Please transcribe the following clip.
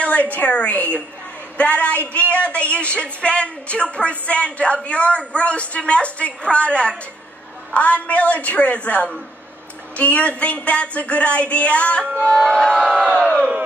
Military. That idea that you should spend 2% of your gross domestic product on militarism. Do you think that's a good idea? No.